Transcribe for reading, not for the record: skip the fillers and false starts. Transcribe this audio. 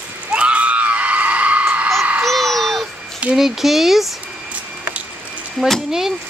You need keys? What do you need?